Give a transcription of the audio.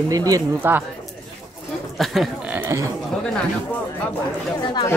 Điên điên ta.